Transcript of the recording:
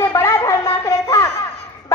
बड़ा धर्म आखिर था।